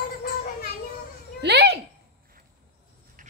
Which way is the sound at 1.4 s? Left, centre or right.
Right.